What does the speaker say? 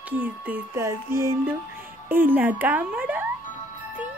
¿Qué te estás viendo en la cámara? Sí.